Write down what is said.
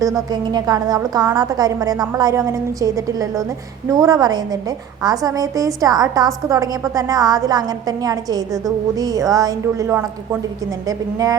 എന്നൊക്കെ എങ്ങനെയാണ് കാണുന്നത്, അവൾ കാണാത്ത കാര്യം പറയാം, നമ്മളാരും അങ്ങനെയൊന്നും ചെയ്തിട്ടില്ലല്ലോ എന്ന് നൂറ പറയുന്നുണ്ട്. ആ സമയത്ത് ഈ ടാസ്ക് തുടങ്ങിയപ്പോൾ തന്നെ ആദിൽ അങ്ങനെ തന്നെയാണ് ചെയ്തത്. ഊതി അതിന്റെ ഉള്ളിൽ ഉണക്കിക്കൊണ്ടിരിക്കുന്നുണ്ട്. പിന്നെ.